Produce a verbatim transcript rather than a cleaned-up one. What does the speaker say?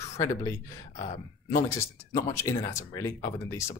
Incredibly um, non-existent. Not much in an atom really, other than these